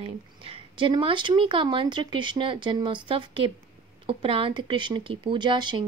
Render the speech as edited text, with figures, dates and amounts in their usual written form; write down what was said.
जन्माष्टमी का मंत्र कृष्ण जन्मोत्सव के उपरांत कृष्ण की पूजा,